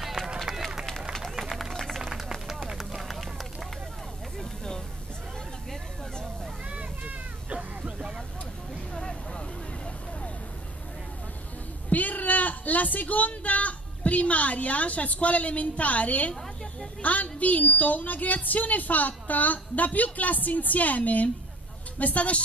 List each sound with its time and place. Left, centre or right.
1.7 s run: centre
2.0 s run: centre
4.4 s vehicle: left
11.9 s a sound: left
13.3 s a woman's voice: left